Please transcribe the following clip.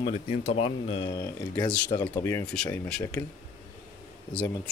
هما الاتنين طبعا الجهاز اشتغل طبيعي، مفيش اي مشاكل زي ما أنتم.